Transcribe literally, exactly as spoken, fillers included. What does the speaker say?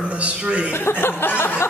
The street.